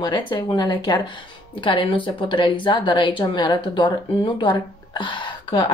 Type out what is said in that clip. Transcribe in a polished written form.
Mărețe, unele chiar care nu se pot realiza, dar aici mi arată nu doar că